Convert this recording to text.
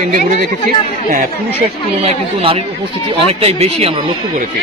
কেন্দ্রে ঘুরে দেখেছি, পুরুষের তুলনায় কিন্তু নারীর উপস্থিতি অনেকটাই বেশি আমরা লক্ষ্য করেছি।